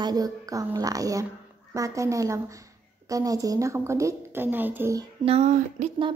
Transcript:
Được. Còn lại ba cây này là cây này thì nó không có đít, cây này thì nó đít nó.